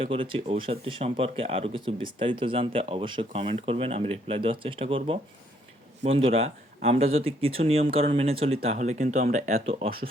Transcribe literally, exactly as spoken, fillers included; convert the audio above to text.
করেছি। ঔষধটি সম্পর্কে আরও কিছু বিস্তারিত জানতে অবশ্যই কমেন্ট করবেন, আমি রিপ্লাই দেওয়ার চেষ্টা করব। বন্ধুরা, আমরা যদি কিছু নিয়মকানুন মেনে চলি তাহলে কিন্তু আমরা এত অসুস্থ।